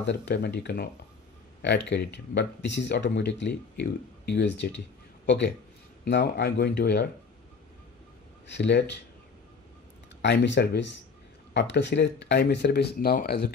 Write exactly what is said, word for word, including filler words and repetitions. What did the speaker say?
Other payment you can add credit, but this is automatically U S D T. Okay, now I'm going to here, select I M E service. After select I M E service, now as you